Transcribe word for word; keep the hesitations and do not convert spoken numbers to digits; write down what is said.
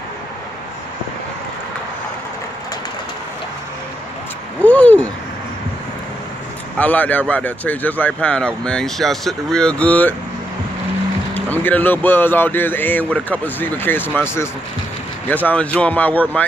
Woo! I like that right there. Tastes just like pineapple, man. You see I sit the real good. I'm gonna get a little buzz all this and with a couple of zebra cakes in my system. Yes, I'm enjoying my work, my